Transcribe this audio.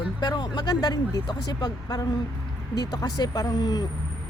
Pero maganda rin dito kasi pag parang dito kasi parang.